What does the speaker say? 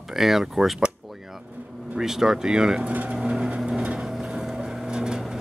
And of course, by pulling out, restart the unit.